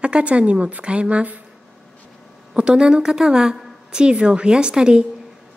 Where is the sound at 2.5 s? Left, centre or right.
Centre.